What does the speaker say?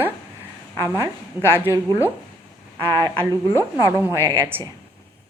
আমার গাজরগুলো আর আলুগুলো নরম হয়ে গেছে।